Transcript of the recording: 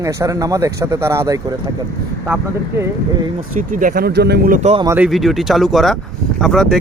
এশারের নামাজ একসাথে তারা আদায় করে থাকেন। তা আপনাদেরকে এই মসজিদটি দেখানোর জন্যই মূলত আমার এই ভিডিওটি চালু করা। আপনারা।